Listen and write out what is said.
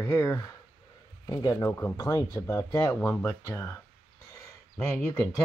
Here, ain't got no complaints about that one, but man, you can tell.